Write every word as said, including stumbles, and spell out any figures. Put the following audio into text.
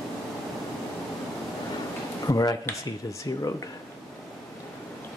From where I can see, it is zeroed.